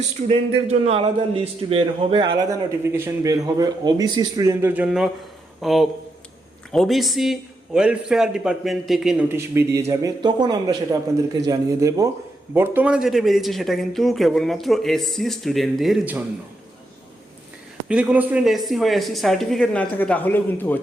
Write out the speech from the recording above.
স্টুডেন্টদের জন্য আলাদা লিস্ট বের হবে, আলাদা নোটিফিকেশান বের হবে। ওবিসি স্টুডেন্টদের জন্য OBC welfare department থেকে নোটিশ বেরিয়ে যাবে, তখন আমরা সেটা আপনাদেরকে জানিয়ে দেব। বর্তমানে যেটা বেরিয়েছে সেটা কিন্তু কেবলমাত্র এসসি স্টুডেন্টদের জন্য। যদি কোনো স্টুডেন্ট এসসি হয়, এসসি সার্টিফিকেট না থাকে, তাহলেও কিন্তু।